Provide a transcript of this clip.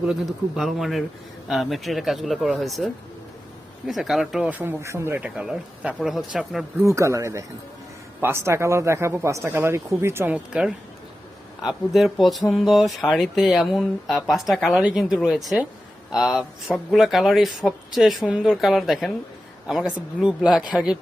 কিন্তু খুব ভালো মানের ম্যাটেরিয়ালের কাজগুলো করা হয়েছে, ঠিক আছে। কালারটাও অসম্ভব সুন্দর একটা কালার। তারপরে হচ্ছে আপনার ব্লু কালারে দেখেন, পাঁচটা কালার দেখাবো, পাঁচটা কালারই খুবই চমৎকার। আপুদের পছন্দ শাড়িতে এমন পাঁচটা কালারই কিন্তু রয়েছে। সবগুলা কালারই সবচেয়ে সুন্দর কালার দেখেন। আমার কাছে ব্লু ব্ল্যাক আগে।